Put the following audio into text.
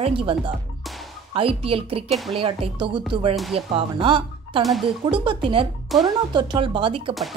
வழங்கி வந்தார். IPL cricket விளையாட்டை தொகுத்து வழங்கிய பாவனா தனது குடும்பத்தினர் கொரோனா தொற்றால் பாதிக்கப்பட்ட.